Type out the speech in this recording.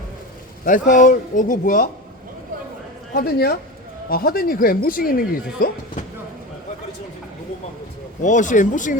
Nice 파울. 어, 그거 뭐야? 하든이야? 아, 하든이 그 embossing 있는 게 있었어? 어씨, embossing.